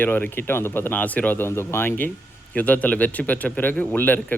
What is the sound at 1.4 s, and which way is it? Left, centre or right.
A man's voice, left.